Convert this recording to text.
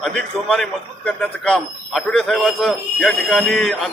अधिक जोमाने मजबूत करण्याचं काम आठवले साहेबाचं या ठिकाणी.